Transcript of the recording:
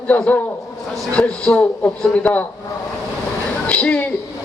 혼자서 할 수 없습니다. 시.